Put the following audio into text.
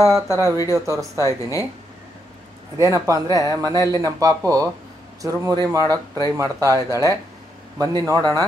ಥರ ವಿಡಿಯೋ ತೋರಿಸ್ತಾ ಇದ್ದೀನಿ. ಅದೇನಪ್ಪ ಅಂದರೆ, ಮನೆಯಲ್ಲಿ ನಮ್ಮ ಪಾಪು ಚುರುಮುರಿ ಮಾಡೋಕ್ಕೆ ಟ್ರೈ ಮಾಡ್ತಾ ಇದ್ದಾಳೆ. ಬನ್ನಿ ನೋಡೋಣ.